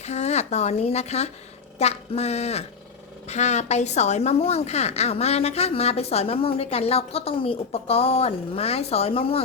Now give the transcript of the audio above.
ค่ะตอนนี้นะคะ จะมา พาไปสอยมะม่วงค่ะอ้าวมานะคะ มาไปสอยมะม่วงด้วยกัน เราก็ต้องมีอุปกรณ์ ไม้สอยมะม่วง